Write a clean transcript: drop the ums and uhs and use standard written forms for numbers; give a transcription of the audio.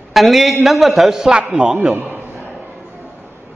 អាងាកហ្នឹងវាត្រូវស្លាប់ហ្មងញោម។